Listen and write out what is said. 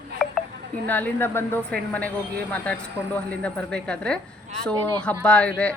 ಇನ್ನು ಅಲ್ಲಿಂದ ಬಂದು ಫ್ರೆಂಡ್ ಮನೆಗೆ ಹೋಗಿ ಮಾತಾಡಿಸ್ಕೊಂಡು ಅಲ್ಲಿಂದ ಬರಬೇಕಾದ್ರೆ, ಸೊ ಹಬ್ಬ ಇದೆ.